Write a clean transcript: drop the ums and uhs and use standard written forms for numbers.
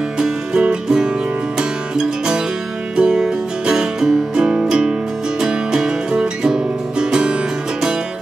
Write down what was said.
(no speech)